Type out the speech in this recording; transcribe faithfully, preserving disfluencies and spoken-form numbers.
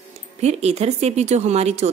फिर इधर से भी जो हमारी चौथी।